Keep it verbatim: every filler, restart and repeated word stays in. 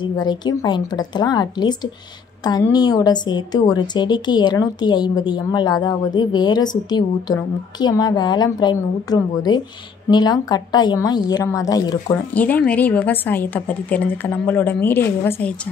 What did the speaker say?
வரைக்கும் பயன்படுத்தலாம். அட்லீஸ்ட் தண்ணியோட சேர்த்து ஒரு செடிக்கு இரநூத்தி ஐம்பது எம்எல், அதாவது வேரை சுற்றி ஊற்றணும். முக்கியமாக வேலம் ப்ரைம் ஊற்றும் போது நிலம் கட்டாயமாக ஈரமாக தான் இருக்கணும். இதேமாரி விவசாயத்தை பற்றி தெரிஞ்சுக்க நம்மளோட மீடியா விவசாய.